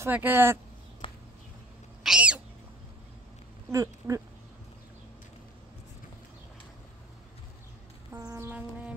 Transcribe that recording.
Forget. My name.